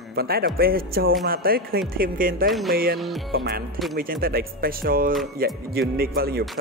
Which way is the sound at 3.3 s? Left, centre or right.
Right.